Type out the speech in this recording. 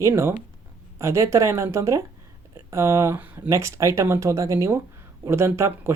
ಇನ್ನು ಅದೇ ಥರ ಏನಂತಂದರೆ, ನೆಕ್ಸ್ಟ್ ಐಟಮ್ ಅಂತ ಹೋದಾಗ ನೀವು ಉಳಿದಂಥ.